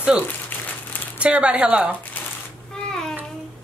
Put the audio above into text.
Soup. Tell everybody hello. Hi.